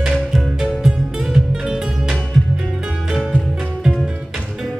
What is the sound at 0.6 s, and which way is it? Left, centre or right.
Music, centre.